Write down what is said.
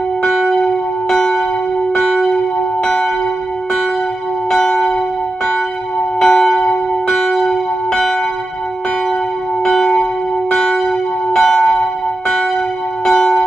(no speech)